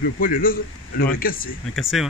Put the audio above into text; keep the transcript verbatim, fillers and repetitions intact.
Le poêle, elle, elle aurait cassé. Elle cassé, ouais.